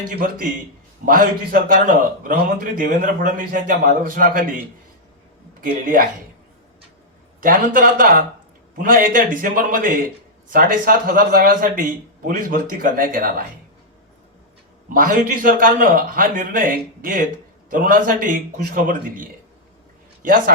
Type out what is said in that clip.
भरती महायुती सरकारनं गृहमंत्री देवेंद्र फडणवीस यांच्या मार्गदर्शनाखाली केलेली आहे. त्यानंतर आता पुन्हा येत्या डिसेंबरमध्ये 7,500 जागांसाठी पोलीस भरती करण्यात येणार आहे. महायुती सरकारनं हा निर्णय घेत तरुणांसाठी खुशखबर दिली आहे. या.